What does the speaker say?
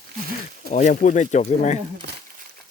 อ๋อ ยังพูดไม่จบใช่ไหม?